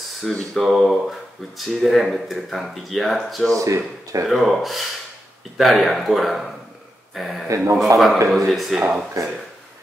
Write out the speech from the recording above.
Subito uccidere, mettere tanti ghiaccio. Sì, certo. Però Italia ancora non fanno così, sì. Ah, ok. Sì.